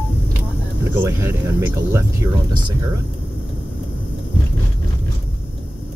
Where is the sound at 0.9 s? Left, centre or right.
Centre.